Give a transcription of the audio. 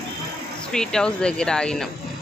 Sweet house దగ్గర ఆగినాం.